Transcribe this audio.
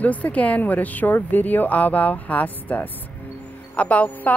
Luz again with a short video about hostas. About